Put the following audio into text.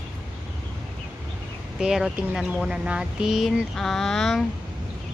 Pero tingnan muna natin ang